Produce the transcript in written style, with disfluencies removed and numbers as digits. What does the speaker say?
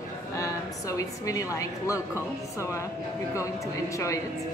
So it's really like local, so you're going to enjoy it.